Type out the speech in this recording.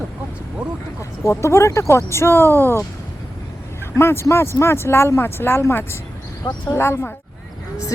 কত বড় একটা কচ্ছপ। মাছ মাছ মাছ, লাল মাছ, লাল মাছ, লাল মাছ।